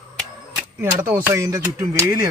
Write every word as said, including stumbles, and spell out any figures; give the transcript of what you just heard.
ഇനി അടുത്ത ദിവസം ഇതിന്റെ ചുറ്റും വേലി.